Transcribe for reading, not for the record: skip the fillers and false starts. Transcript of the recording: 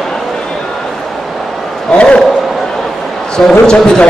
好，做好準備就。